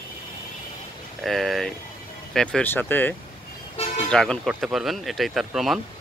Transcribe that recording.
পেঁপের সাথে ড্রাগন করতে পারবেন, এটাই তার প্রমাণ।